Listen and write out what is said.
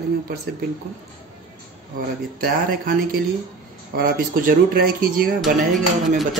ऊपर से बिल्कुल। और अब ये तैयार है खाने के लिए। और आप इसको ज़रूर ट्राई कीजिएगा, बनाइएगा और हमें बताइएगा।